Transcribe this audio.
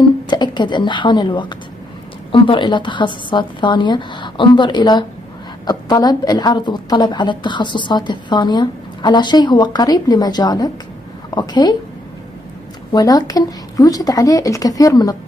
تأكد أن حان الوقت. انظر إلى تخصصات ثانية، انظر إلى الطلب، العرض والطلب على التخصصات الثانية، على شيء هو قريب لمجالك، okay، ولكن يوجد عليه الكثير من.